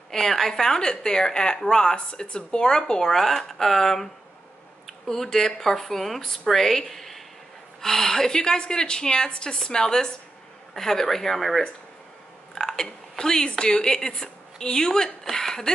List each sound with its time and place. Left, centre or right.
0.1 s a woman's voice: centre
2.2 s a woman's voice: left
3.2 s speech: centre
6.9 s a sound: centre
7.9 s a woman's voice: left; by 11.6 s centre
12.5 s a sound: centre
13.2 s a woman's voice: left